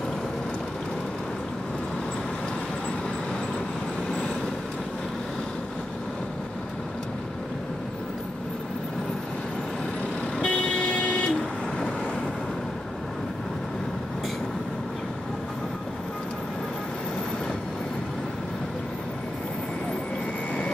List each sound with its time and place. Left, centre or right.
10.4 s vehicle: left